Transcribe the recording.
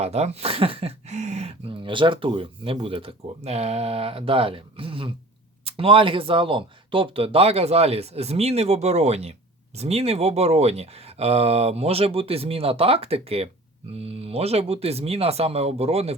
Да? Жартую, не буде такого. Далі. Ну, Альгіс загалом. Тобто, Дагаз, Альгіс, зміни в обороні. Зміни в обороні. Може бути зміна тактики, може бути зміна саме оборони.